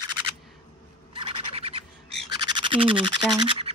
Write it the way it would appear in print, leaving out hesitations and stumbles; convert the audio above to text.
ミミちゃん。